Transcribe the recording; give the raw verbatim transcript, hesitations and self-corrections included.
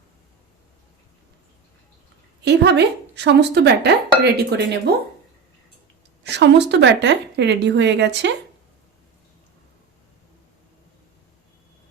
এইভাবে সমস্ত batter ready করে নেব। সমস্ত ব্যাটার রেডি হয়ে গেছে।